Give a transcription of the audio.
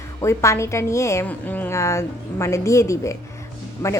ওই পানিটা নিয়ে মানে দিয়ে দিবে, মানে।